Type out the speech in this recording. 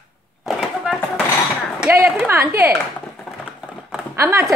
이거 맞춰. 야야, 그러면 안 돼. 안 맞춰.